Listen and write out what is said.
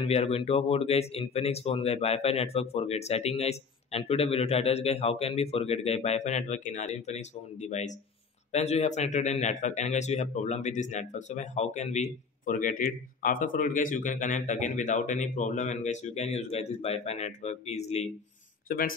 We are going to talk about guys Infinix phone guys Wi-Fi network forget setting guys, and today video title is guys how can we forget guys Wi-Fi network in our Infinix phone device. Friends, you have connected a network and guys you have problem with this network, so how can we forget it? After forget guys, you can connect again without any problem, and guys you can use guys this Wi-Fi network easily. So friends,